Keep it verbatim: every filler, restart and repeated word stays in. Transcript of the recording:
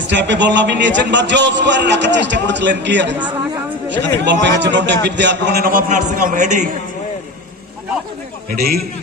স্টেপে বল নামিয়ে নিয়েছেন বাজ্য, স্কোয়ারে রাখার চেষ্টা করেছিলেন, ক্লিয়ারেন্স। সেখান থেকে বল পেয়ে গেছে নন্টে। ফিরতে আক্রমণে নবাব নার্সিংহোম। এডি, এডি।